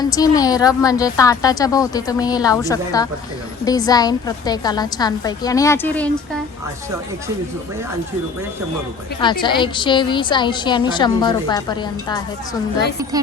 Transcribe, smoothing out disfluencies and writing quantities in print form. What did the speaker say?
त्यांची मेहरब म्हणजे ताटाच्या भोवती तुम्ही हे लावू शकता. डिझाईन प्रत्येकाला छानपैकी. आणि ह्याची रेंज काय? 120 रुपये, 80 रुपये, 100 रुपये. अच्छा, 120, 80 आणि 100 रुपयापर्यंत आहेत. सुंदर. इथे.